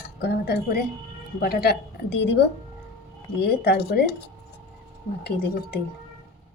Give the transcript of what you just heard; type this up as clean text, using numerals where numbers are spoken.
কলা পাতার উপরে বাটাটা দিয়ে দিব, দিয়ে তারপরে মাখিয়ে দেবো তেল।